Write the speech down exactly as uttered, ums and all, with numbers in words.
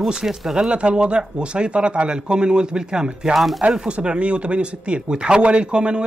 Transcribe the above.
روسيا استغلت هالوضع وسيطرت على الكومنولث بالكامل في عام ألف وسبعمئة وثمانية وستين، وتحول الكومنولث.